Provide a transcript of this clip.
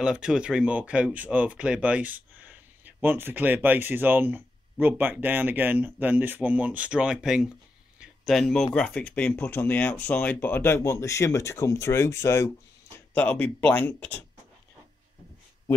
I'll have 2 or 3 more coats of clear base. Once the clear base is on, rub back down again, then this one wants striping, then more graphics being put on the outside, but I don't want the shimmer to come through, so that'll be blanked.